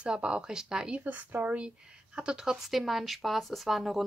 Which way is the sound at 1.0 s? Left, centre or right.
Right.